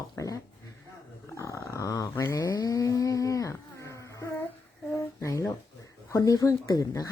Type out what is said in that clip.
อกไปแล้ว ออกไปแล้ว ไหนลูก คนนี้เพิ่งตื่นนะคะ